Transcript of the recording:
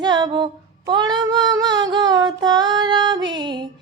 যাব, পড়ব মাগো তারাবি।